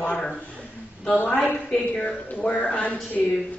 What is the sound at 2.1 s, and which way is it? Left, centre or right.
Speech, left.